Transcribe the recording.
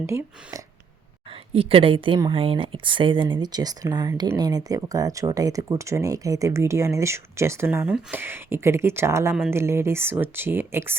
ఇక్కడైతే మా ఆయన ఎక్సర్సైజ్ అనేది చేస్తున్నానండి. నేనైతే ఒక చోట అయితే కూర్చొని ఇకైతే వీడియో అనేది షూట్ చేస్తున్నాను. ఇక్కడికి చాలామంది లేడీస్ వచ్చి.